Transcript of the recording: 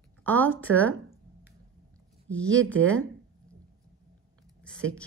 6, 7, 8.